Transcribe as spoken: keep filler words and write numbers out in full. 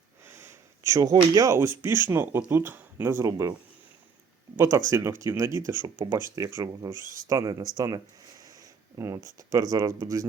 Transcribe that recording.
Чого я успішно отут не зробив. Бо так сильно хотів надіти, щоб побачити, як же воно ж стане, не стане. От, тепер зараз буду знімати.